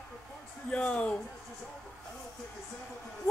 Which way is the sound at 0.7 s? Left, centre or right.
Centre.